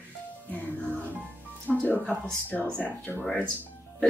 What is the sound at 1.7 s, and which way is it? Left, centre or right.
Speech, centre.